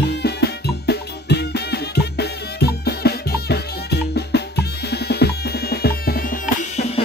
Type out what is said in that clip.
(no speech)